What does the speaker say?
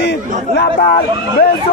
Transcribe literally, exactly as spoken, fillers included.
La balle.